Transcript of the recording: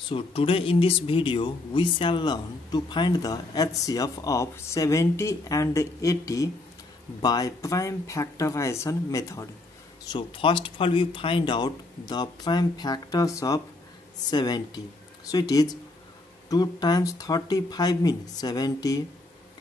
So today in this video we shall learn to find the HCF of 70 and 80 by prime factorization method. So first of all we find out the prime factors of 70. So it is 2 times 35 means 70.